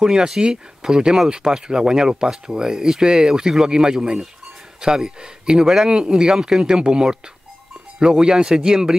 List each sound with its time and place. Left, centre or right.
0.0 s speech: centre